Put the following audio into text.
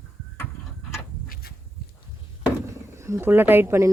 ஃபுல்லாக டைட் பண்ணி.